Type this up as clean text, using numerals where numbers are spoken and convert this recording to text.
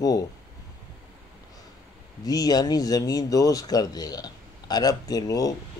को दी यानी ज़मीन दोज़ कर देगा। अरब के लोग।